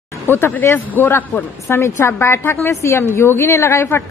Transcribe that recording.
उत्तर प्रदेश गोरखपुर समीक्षा बैठक में सीएम योगी ने लगाई फटकार।